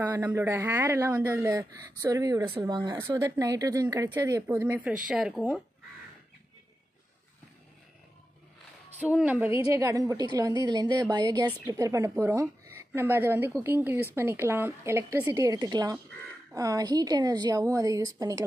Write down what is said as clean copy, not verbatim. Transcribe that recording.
நம்மளோட ஹேரெல்லாம் வந்து அதில் சொருவி விட சொல்லுவாங்க. So that nitrogen கிடச்சி அது எப்போதுமே ஃப்ரெஷ்ஷாக இருக்கும். சூன் நம்ம விஜய் கார்டன் பொட்டிக்கில் வந்து இதுலேருந்து பயோகேஸ் ப்ரிப்பேர் பண்ண போகிறோம். நம்ம அதை வந்து குக்கிங்க்கு யூஸ் பண்ணிக்கலாம், எலக்ட்ரிசிட்டி எடுத்துக்கலாம், ஹீட் எனர்ஜியாகவும் அதை யூஸ் பண்ணிக்கலாம்.